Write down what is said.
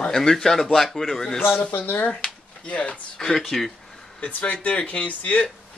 And Luke found a black widow in this. Right up in there? Yeah, it's creek here. It's right there. Can you see it?